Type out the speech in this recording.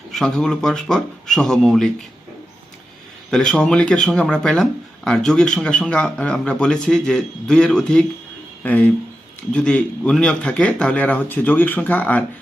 সংখ্যাগুলো পরস্পর সহমৌলিক। তাহলে সহমৌলিকের সঙ্গে আমরা পেলাম। আর যৌগিক সংখ্যার সঙ্গে আমরা বলেছি যে দুইয়ের অধিক যদি গুণনীয়ক থাকে তাহলে এরা হচ্ছে যৌগিক সংখ্যা, আর